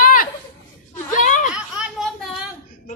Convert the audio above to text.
ด สุดยอด อ้อนรวมหนึ่ง